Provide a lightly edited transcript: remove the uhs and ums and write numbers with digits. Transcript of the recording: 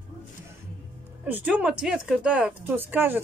Ждем ответ, когда кто скажет.